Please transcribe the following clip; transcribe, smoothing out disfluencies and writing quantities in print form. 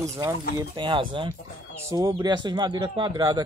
Usando, e ele tem razão, sobre essas madeiras quadradas.